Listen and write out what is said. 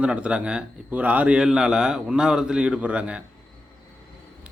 நடத்துகிறாங்க. இப்போ ஒரு 6-7 நாளாக உண்ணாவிரதத்துலையும் ஈடுபடுறாங்க.